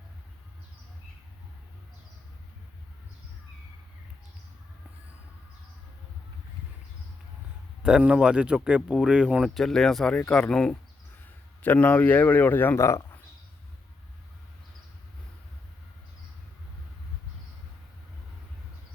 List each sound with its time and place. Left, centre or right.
7.8 s speech: centre
9.4 s speech: centre
11.6 s speech: left